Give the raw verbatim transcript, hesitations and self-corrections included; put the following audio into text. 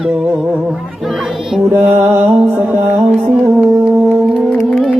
โด ผู้ดาวสกาวสูง